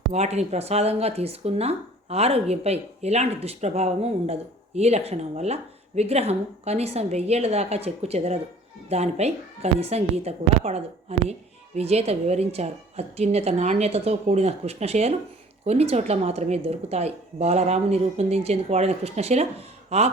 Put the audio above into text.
వాటిని ప్రసాదంగా తీసుకున్నా ఆరోగ్యంపై ఎలాంటి దుష్ప్రభావము ఉండదు. ఈ లక్షణం వల్ల విగ్రహము కనీసం 1000 ఏళ్ల దాకా చెక్కు చెదరదు. దానిపై కనీసం గీత కూడా పడదు అని విజేత వివరించారు. అత్యున్నత నాణ్యతతో కూడిన కృష్ణశిలలు కొన్ని చోట్ల మాత్రమే దొరుకుతాయి. బాలరాముని రూపొందించేందుకు వాడిన కృష్ణశిల ఆ